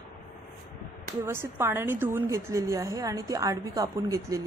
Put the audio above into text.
व्यवस्थित पाण्याने धुवून घेतलेली आहे आणि ती आडवी कापून घेतलेली.